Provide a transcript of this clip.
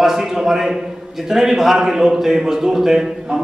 जो हमारे जितने भी बाहर के लोग थे, मजदूर थे, हम।